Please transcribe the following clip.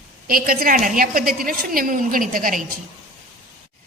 एकच राहणार. या पद्धतीने शून्य मिळून गणित करायची.